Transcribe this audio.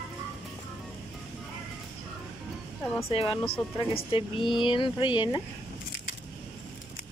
Vamos a llevarnos otra que esté bien rellena.